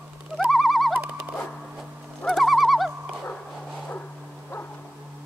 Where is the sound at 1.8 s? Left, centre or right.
Centre.